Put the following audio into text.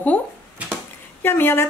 E a minha